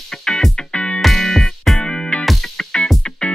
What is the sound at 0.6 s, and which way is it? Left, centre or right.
Music, left.